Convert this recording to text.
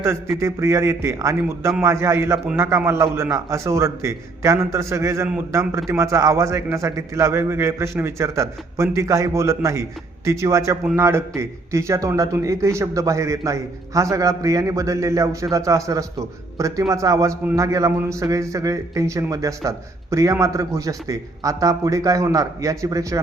तिथे प्रिया येते आणि मुद्दाम माझ्या आईला पुन्हा कामाला लावलं ना असं ओरडते. त्यानंतर सगळेजण मुद्दाम प्रतिमाचा आवाज ऐकण्यासाठी तिला वेगवेगळे प्रश्न विचारतात, पण ती काही बोलत नाही. तिची वाचा पुन्हा अडकते. तिच्या तोंडातून एकही शब्द बाहेर येत नाही. हा सगळा प्रियाने बदललेल्या औषधाचा असर असतो. प्रतिमाचा आवाज पुन्हा गेला म्हणून सगळे सगळे टेन्शनमध्ये असतात. प्रिया मात्र खुश असते. आता पुढे काय होणार याची प्रेक्षकांना.